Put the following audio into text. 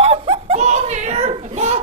Ball hair! Ball.